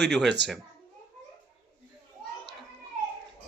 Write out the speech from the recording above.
তৈরি হয়েছে।